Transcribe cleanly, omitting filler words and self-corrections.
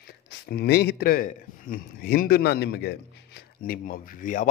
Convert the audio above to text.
ಸ್ನೇಹಿತರೆ, ಇಂದು ನಾನು ನಿಮಗೆ ನಿಮ್ಮ ವ್ಯವಹಾರ.